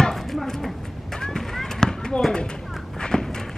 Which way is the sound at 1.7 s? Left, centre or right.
Left.